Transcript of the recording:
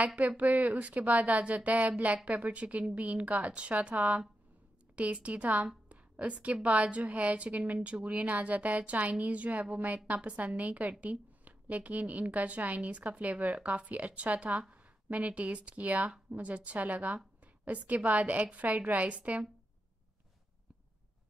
Black pepper उसके बाद आ जाता है, black pepper chicken भी इनका अच्छा था, टेस्टी था। उसके बाद जो है चिकन मंचूरियन आ जाता है। चाइनीज़ जो है वो मैं इतना पसंद नहीं करती, लेकिन इनका चाइनीज़ का फ्लेवर काफ़ी अच्छा था, मैंने टेस्ट किया, मुझे अच्छा लगा। उसके बाद egg fried rice थे।